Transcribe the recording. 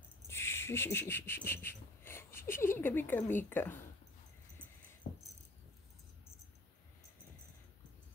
Gabi-gabi ka.